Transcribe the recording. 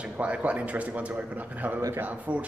Quite an interesting one to open up and have a look at. Unfortunately,